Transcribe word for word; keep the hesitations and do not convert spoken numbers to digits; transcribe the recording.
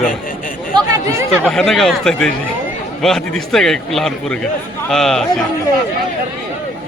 नुसतं भयानक अवस्था आहे त्याची. बघा, ती दिसतंय का एक लहान पोरग? हा, ठीक आहे.